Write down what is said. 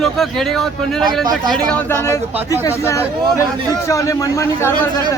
लोक खेडेगावात पनवेलला गेल्यानंतर खेडेगावात जाणार आहेत, ती कशी जाणार? ते रिक्षावाले मनमानी कारभार करतात.